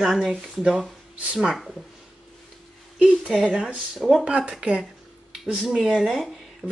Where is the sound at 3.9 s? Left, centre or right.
Centre.